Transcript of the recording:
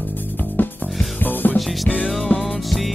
Oh, but she still won't see.